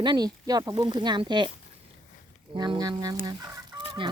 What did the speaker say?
นั่นนี่ยอดผักบุ้งคืองามแท้ งามงามงามงาม